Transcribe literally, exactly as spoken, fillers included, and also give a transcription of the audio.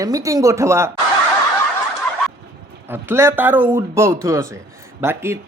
Meeting ગોઠવવા, એટલે તારો ઉદ્ભવ થયો છે. બાકી.